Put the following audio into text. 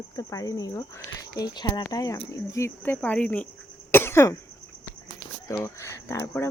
উঠতে পারিনি গো, এই খেলাটাই আমি জিততে পারিনি। তো তারপরে।